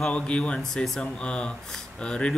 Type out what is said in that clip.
Have given, say, some reduce.